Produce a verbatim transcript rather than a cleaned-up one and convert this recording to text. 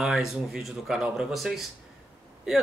Mais um vídeo do canal para vocês. E